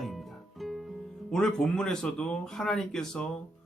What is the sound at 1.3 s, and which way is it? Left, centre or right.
Speech, centre.